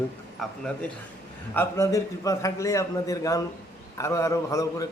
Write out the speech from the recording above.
আপনাদের আপনাদের কৃপা থাকলে আপনাদের গান আরও আরও ভালো করে।